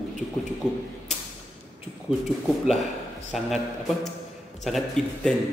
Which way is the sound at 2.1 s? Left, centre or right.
Left.